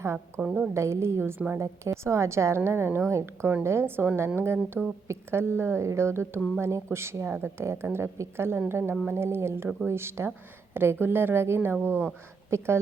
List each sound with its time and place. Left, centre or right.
0.3 s a woman's voice: centre
0.7 s a woman's voice: right